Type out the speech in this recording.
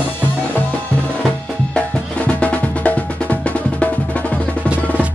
(no speech)